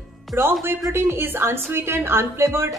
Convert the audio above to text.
Raw whey protein is unsweetened, unflavored